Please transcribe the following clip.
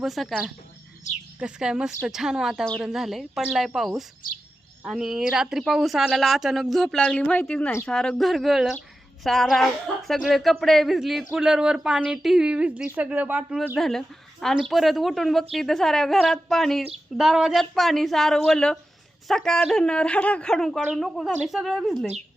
सकाळ कसं काय मस्त छान वातावरण झालंय. पडलाय पाऊस आणि रात्री पाऊस आल्याला अचानक झोप लागली, माहितीच नाही. सारं घर गळलं, सारा सगळे कपडे भिजली, कूलरवर पाणी, TV भिजली, सगळं बाटूळच झालं. आणि परत उठून बघते तर साऱ्या घरात पाणी, दरवाजात पाणी, सारं ओलं. सकाळ धन राडा काढून काढून नको झाले, सगळं भिजलंय.